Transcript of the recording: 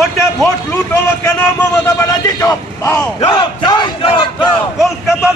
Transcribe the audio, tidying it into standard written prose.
ভোটে ভোট লুট হলো কেন? মমতা ব্যানার্জি জবাব দাও। কলকাতা।